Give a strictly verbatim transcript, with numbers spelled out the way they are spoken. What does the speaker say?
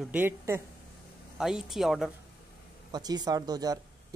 Date आई थी order पच्चीस आठ दो हज़ार।